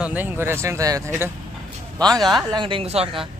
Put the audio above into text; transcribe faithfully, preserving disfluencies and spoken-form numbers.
ఉంది ఇంకో రెస్టారెంట్ తయారవుతుంది. ఇటు బాగా లేకుంటే ఇంకో చోటకా.